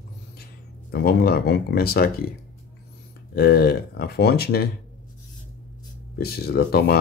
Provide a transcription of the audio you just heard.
Então vamos lá, vamos começar aqui. A fonte, né? Precisa da tomada.